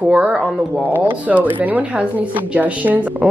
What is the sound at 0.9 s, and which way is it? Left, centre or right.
Speech, right.